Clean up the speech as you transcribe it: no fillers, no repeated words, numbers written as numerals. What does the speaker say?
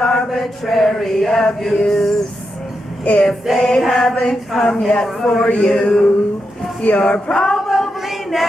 Arbitrary abuse. If they haven't come yet for you, you're probably next.